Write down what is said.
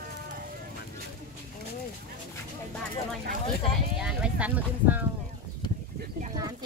ไปบ้านก็150ก็ได้จ้าไว้สันมื้ออื่นเช้า ร้าน